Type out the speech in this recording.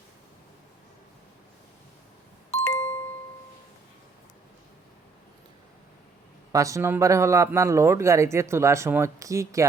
5 নম্বরে হলো আপনার লোড গাড়িতে তোলার সময় কী।